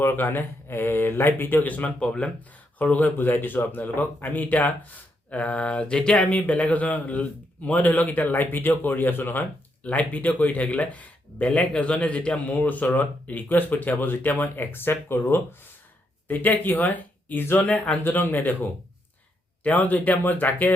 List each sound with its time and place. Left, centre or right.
0.0 s speech: left
19.6 s speech: left